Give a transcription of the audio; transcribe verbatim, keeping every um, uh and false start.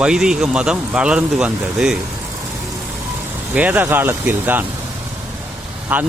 வைதிக மதம் வளர்ந்து வந்தது வேத காலத்தில்தான்.